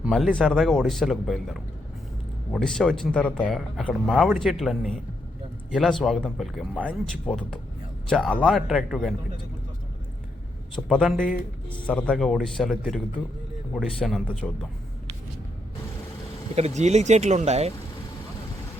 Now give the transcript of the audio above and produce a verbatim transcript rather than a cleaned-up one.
మళ్ళీ సరదాగా ఒడిస్సాలోకి బయలుదేరాం. ఒడిస్సా వచ్చిన తర్వాత అక్కడ మామిడి చెట్లన్నీ ఇలా స్వాగతం పలికాయి మంచి పూతతో, చాలా అట్రాక్టివ్గా అనిపించింది. సో పదండి, సరదాగా ఒడిస్సాలో తిరుగుతూ ఒడిస్సాని అంతా చూద్దాం. ఇక్కడ జీలిగ చెట్లు ఉన్నాయి.